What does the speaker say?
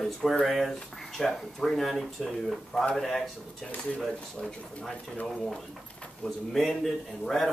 Is whereas Chapter 392 of the Private Acts of the Tennessee Legislature for 1901 was amended and ratified.